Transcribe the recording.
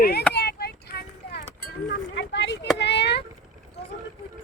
একবার ঠান্ডা। আর বাড়িতে যায়।